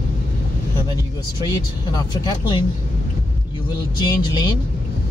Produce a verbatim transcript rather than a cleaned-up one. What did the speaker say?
And then you go straight, and after Kaplan you will change lane.